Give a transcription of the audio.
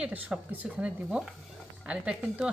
এটা সব কিছু এখানে দিব। আর এটা কিন্তু